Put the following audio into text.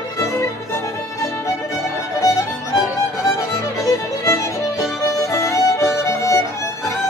(no speech)